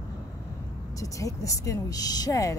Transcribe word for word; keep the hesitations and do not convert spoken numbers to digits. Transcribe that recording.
To take the skin we shed.